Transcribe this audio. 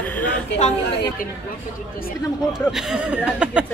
Kay magwapo jud to sa.